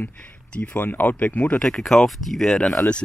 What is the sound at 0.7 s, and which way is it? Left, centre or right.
Speech, left.